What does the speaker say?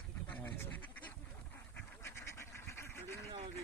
আচ্ছা।